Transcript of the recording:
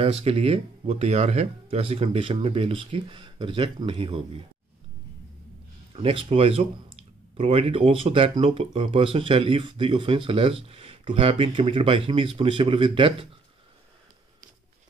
के लिए वो तैयार है, तो ऐसी कंडीशन में बेल उसकी रिजेक्ट नहीं होगी। Next proviso, provided also that no person shall, if the offence alleged to have been committed by him is punishable with death.